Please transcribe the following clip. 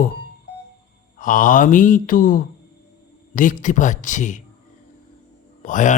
আমি তো দেখতে পাচ্ছি।